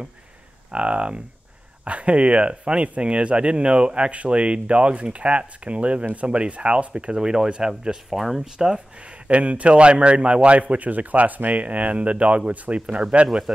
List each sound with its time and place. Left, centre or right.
0.7 s a man's voice: right; by 8.5 s centre
8.5 s speech: centre
9.3 s a man's voice: right